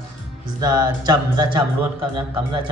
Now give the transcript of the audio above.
Ra trầm luôn các nhá, cắm ra.